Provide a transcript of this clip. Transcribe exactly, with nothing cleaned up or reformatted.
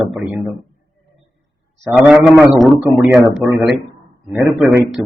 படுகின்றோம். சாதாரணமாக உருக்க முடியாத பொருள்களை நெருப்பை வைத்து.